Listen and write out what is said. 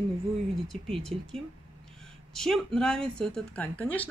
Вы увидите петельки. Чем нравится эта ткань? Конечно,